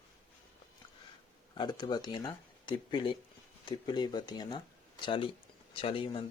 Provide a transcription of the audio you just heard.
அடுத்து பார்த்திங்கன்னா திப்பிலி. திப்பிலி பார்த்திங்கன்னா சளியும் வந்து.